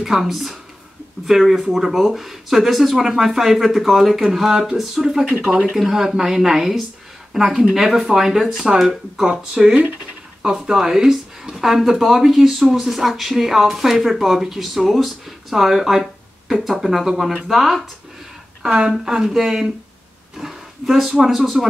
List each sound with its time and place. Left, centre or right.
0.0 s speech: centre
5.8 s speech: centre
18.7 s speech: right